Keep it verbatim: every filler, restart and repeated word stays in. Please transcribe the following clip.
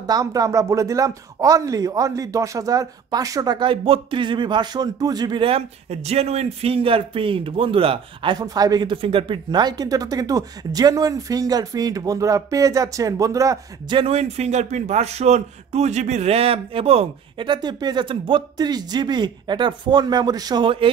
দামটা আমরা বলে দিলাম অনলি অনলি দশ হাজার পাঁচশো টাকায় বত্রিশ G B version, two G B RAM, genuine fingerprint. বন্ধুরা, আইফোন ফাইভে কিন্তু ফিঙ্গারপ্রিন্ট নাই, কিন্তু এটাতে কিন্তু জেনুইন ফিঙ্গারপ্রিন্ট বন্ধুরা পেয়ে যাচ্ছেন। বন্ধুরা, genuine fingerprint version, two G B RAM এবং এটাতে পেয়ে যাচ্ছেন বত্রিশ জিবি এটার ফোন মেমোরি সহ। এই।